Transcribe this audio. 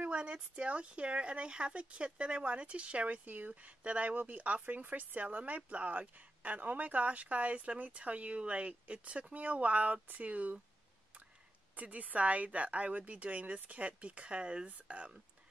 Everyone, it's Dale here, and I have a kit that I wanted to share with you that I will be offering for sale on my blog. And oh my gosh, guys, let me tell you, like, it took me a while to decide that I would be doing this kit because